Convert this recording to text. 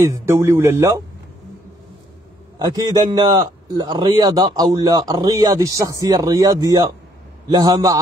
الدولي ولا لا. أكيد ان الرياضة أو الرياضي، الشخصية الرياضية لها ما.